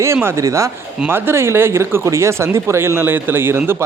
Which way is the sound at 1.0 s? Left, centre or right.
Right.